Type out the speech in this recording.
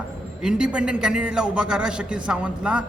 Independent कॅन्डिडेटला उभा करा, शकील सावंतला.